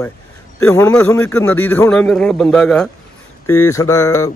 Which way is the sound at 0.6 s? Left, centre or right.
Centre.